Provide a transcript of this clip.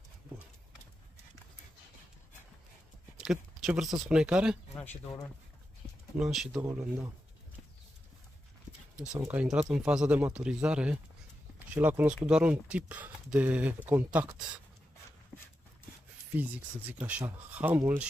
Bun. Ce vârstă spuneai care? Un an și 2 luni. Un an și 2 luni, da. Înseamnă că a intrat în faza de maturizare și el a cunoscut doar un tip de contact fizic, să zic așa, hamul.